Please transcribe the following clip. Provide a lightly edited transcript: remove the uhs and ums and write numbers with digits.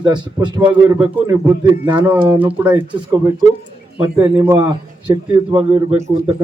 ದಷ್ಟಪುಷ್ಟವಾಗೂ ಇರಬೇಕು, ನೀವು ಬುದ್ಧಿ ಜ್ಞಾನವನ್ನು ಕೂಡ ಹೆಚ್ಚಿಸ್ಕೋಬೇಕು, ಮತ್ತು ನಿಮ್ಮ ಶಕ್ತಿಯುತವಾಗೂ ಇರಬೇಕು ಅಂತ.